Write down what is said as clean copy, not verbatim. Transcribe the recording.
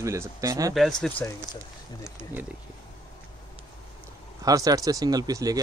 भी ले सकते हैं। बेल स्लीव्स आएगी सर, ये देखिए। ये देखिए, हर सेट से सिंगल पीस लेके।